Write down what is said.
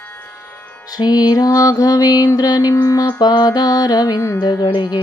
ಶ್ರೀ ರಾಘವೇಂದ್ರ ನಿಮ್ಮ ಪಾದಾರವಿಂದಗಳಿಗೆ.